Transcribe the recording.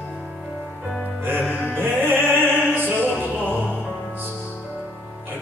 than man's applause. I